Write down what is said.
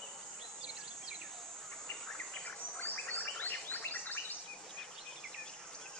(no speech)